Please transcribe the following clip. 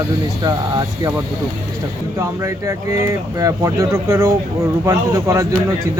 জন্য এক্সট্রা আজকে আবার দুটো এক্সট্রা। কিন্তু আমরা এটাকে পর্যটকেরও রূপান্তরিত করার জন্য চিন্তা।